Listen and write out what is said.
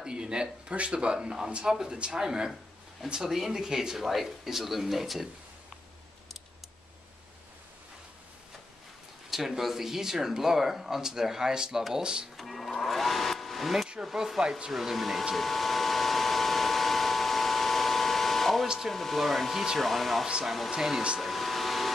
The unit, push the button on top of the timer until the indicator light is illuminated. Turn both the heater and blower onto their highest levels and make sure both lights are illuminated. Always turn the blower and heater on and off simultaneously.